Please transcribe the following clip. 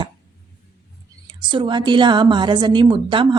सुरुवातीला महाराजांनी मुद्दाम.